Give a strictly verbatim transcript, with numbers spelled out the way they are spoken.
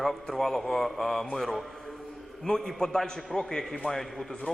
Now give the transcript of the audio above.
Тривалого миру. Ну і подальші кроки, які мають бути зроблені.